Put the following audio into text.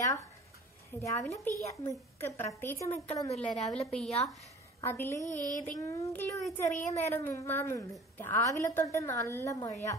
രാവിലെ പെയ്യ, പ്രത്യേകിച്ച് നിക്കലൊന്നുമില്ല. രാവിലെ പെയ്യ, അതിൽ ഏതെങ്കിലും ഒരു ചെറിയ നേരം നിന്നാ നിന്ന്. രാവിലെ തൊട്ട് നല്ല മഴ.